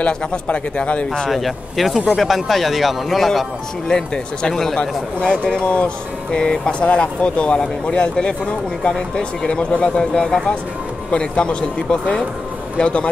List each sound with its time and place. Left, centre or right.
0.0 s speech: left
1.3 s speech: centre
3.9 s speech: centre